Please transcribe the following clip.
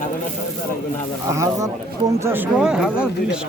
1050 কয়, 1020।